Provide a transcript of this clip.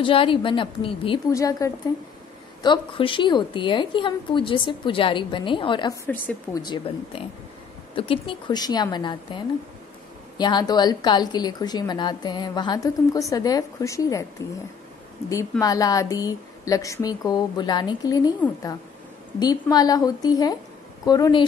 पुजारी बन अपनी भी पूजा करते हैं। तो अब खुशी होती है कि हम पूज्य से पुजारी बने और अब फिर से पूज्य बनते हैं। तो कितनी खुशियां मनाते हैं ना। यहाँ तो अल्पकाल के लिए खुशी मनाते हैं, वहां तो तुमको सदैव खुशी रहती है। दीपमाला आदि लक्ष्मी को बुलाने के लिए नहीं होता। दीपमाला होती है कोरोनेशन।